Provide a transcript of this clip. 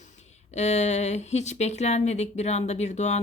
Hiç beklenmedik bir anda bir doğan.